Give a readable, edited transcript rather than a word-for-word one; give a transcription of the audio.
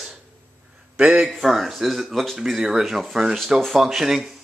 Big furnace. This looks to be the original furnace, still functioning.